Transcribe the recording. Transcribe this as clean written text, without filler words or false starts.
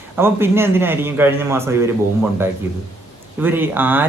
അപ്പം പിന്നെ എന്തിനായിരിക്കും കഴിഞ്ഞ മാസം ഇവർ ബോംബുണ്ടാക്കിയത്? ഇവർ